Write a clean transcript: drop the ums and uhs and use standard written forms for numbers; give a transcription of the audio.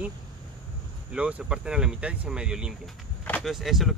Luego se parten a la mitad y se medio limpian. Entonces eso es lo